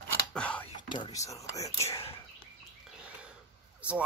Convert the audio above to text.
Oh, you dirty son of a bitch. There's a lot.